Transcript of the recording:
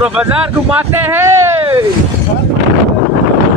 बाजार घुमाते हैं।